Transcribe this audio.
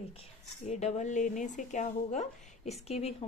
देखिए ये डबल लेने से क्या होगा, इसकी भी हम।